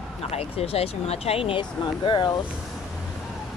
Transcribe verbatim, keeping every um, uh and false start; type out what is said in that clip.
Naka-exercise yung mga Chinese, mga girls.